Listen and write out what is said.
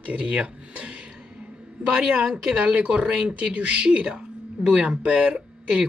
Batteria. Varia anche dalle correnti di uscita, 2 A e il